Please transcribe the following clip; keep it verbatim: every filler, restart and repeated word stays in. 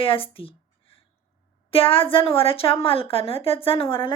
असती. त्या जनावराच्या मालकानं त्या जनावराला.